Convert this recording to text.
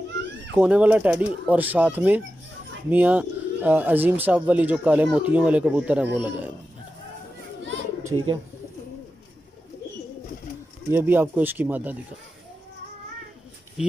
कोने वाला टैडी और साथ में मियाँ अजीम साहब वाली जो काले मोतियों वाले कबूतर हैं वो लगाए, ठीक है। ये भी आपको इसकी मादा दिखा।